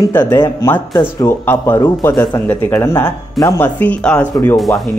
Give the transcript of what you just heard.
ಇಂಥದ್ದೇ ಮತ್ತಷ್ಟು ಅಪರೂಪದ ಸಂಗತಿಗಳನ್ನು ನಮ್ಮ CR studio ವಾಹಿನಿ.